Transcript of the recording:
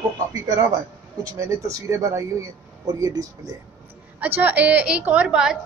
को कॉपी करा हुआ है, कुछ मैंने तस्वीरें बनाई हुई हैं और ये डिस्प्ले है। अच्छा, एक और बात।